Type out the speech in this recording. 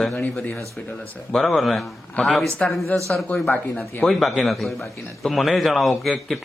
ઘણી બધી હોસ્પિટલો સર. બરાબર ને? આ વિસ્તારની તો સર કોઈ બાકી નથી. કોઈ જ બાકી નથી. કોઈ બાકી નથી. તો મને એ જણાવો કે.